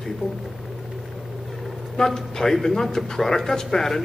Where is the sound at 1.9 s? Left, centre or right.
Centre.